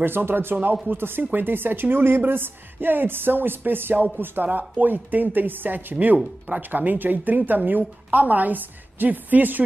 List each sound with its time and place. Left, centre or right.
0.0 s a woman's voice: right